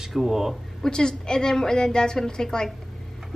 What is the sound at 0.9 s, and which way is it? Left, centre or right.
A woman's voice, centre.